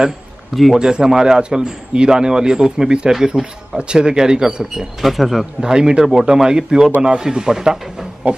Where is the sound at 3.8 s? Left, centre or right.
Right.